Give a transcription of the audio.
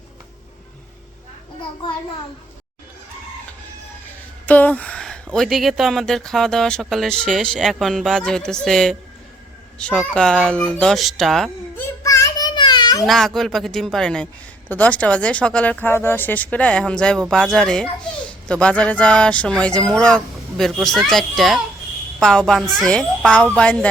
তো ওইদিকে তো আমাদের খাওয়া দাওয়া সকালের শেষ, এখন বাজে হইতেছে সকাল 10টা। না, কোয়েল পাখি ডিম পারে নাই। তো 10টা বাজে, সকালের খাওয়া দাওয়া শেষ করে এখন যাইবো বাজারে। তো বাজারে যাওয়ার সময় যে মোরগ বের করছে 4টা, পাও বানছে, পাও বাইন্দা।